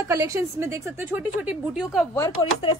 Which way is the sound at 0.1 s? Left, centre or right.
Centre.